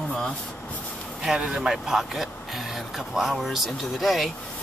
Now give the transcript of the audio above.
Off, had it in my pocket, and a couple hours into the day,